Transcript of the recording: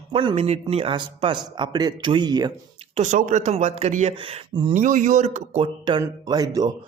56 મિનિટની આસપાસ આપણે જોઈએ તો સૌપ્રથમ વાત કરીએ New York cotton વાયદો.